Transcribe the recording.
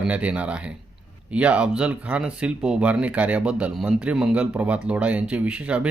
करण्यात येणार आहे. या अफजल खान शिल्प उभारणी कार्याबद्दल मंत्री मंगल प्रभात लोढा यांचे विशेष.